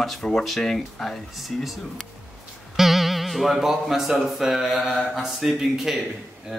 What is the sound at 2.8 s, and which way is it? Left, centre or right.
Speech, centre.